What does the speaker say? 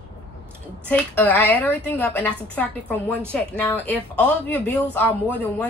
I add everything up and I subtract it from one check. Now, if all of your bills are more than one